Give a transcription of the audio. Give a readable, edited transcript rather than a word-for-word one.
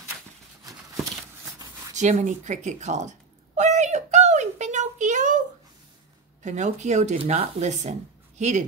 Jiminy Cricket called, "Where are you going, Pinocchio?" Pinocchio did not listen. He did